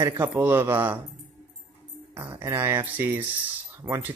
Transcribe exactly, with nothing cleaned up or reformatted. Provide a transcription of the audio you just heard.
Had a couple of uh, uh, N I F Cs, one two.